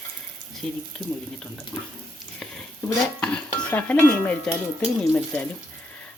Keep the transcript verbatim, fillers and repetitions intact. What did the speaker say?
ശരിക്കും മുരിഞ്ഞിട്ടുണ്ട്. ഇവിടെ സകല മീൻ മേടിച്ചാലും ഒത്തിരി മീൻ മേടിച്ചാലും.